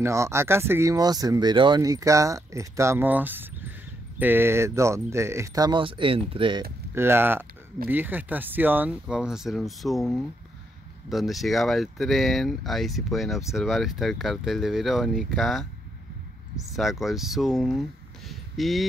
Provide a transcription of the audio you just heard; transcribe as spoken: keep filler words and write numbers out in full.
Bueno, acá seguimos en Verónica, estamos, eh, ¿dónde? Estamos entre la vieja estación, vamos a hacer un zoom, donde llegaba el tren, ahí si pueden observar está el cartel de Verónica, saco el zoom y